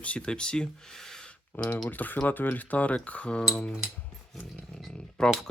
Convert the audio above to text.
Type-C, Type-C, ультрафіолетовий ліхтарик, правка.